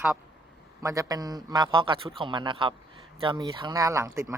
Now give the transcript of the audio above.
ครับ มันจะเป็นมาพร้อมกับชุดของมันนะครับ จะมีทั้งหน้าหลังติดมา